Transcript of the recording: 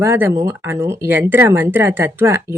అనువాదము అను యంత్ర మంత్ర తత్వ.